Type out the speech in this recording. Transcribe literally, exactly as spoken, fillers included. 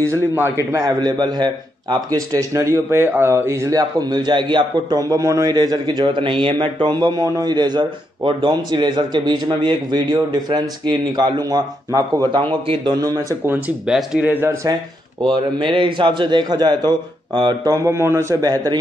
Easily market में available है, आपकी स्टेशनरी पे ईजिली आपको मिल जाएगी। आपको Tombow mono eraser की ज़रूरत नहीं है। मैं Tombow mono eraser और डोम्स इरेजर के बीच में भी एक वीडियो डिफरेंस की निकालूंगा, मैं आपको बताऊंगा कि दोनों में से कौन सी बेस्ट इरेजर्स हैं। और मेरे हिसाब से देखा जाए तो टोम्बो मोनो से बेहतरीन।